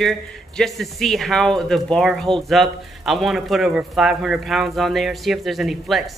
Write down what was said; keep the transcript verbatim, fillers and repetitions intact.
Just to see how the bar holds up. I wanna put over five hundred pounds on there, see if there's any flex.